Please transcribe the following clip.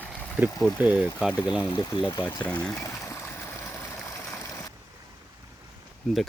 Trip போட்டு காட்டுக்கெல்லாம் வந்து ஃபுல்லாக பாய்ச்சுறாங்க. இந்த.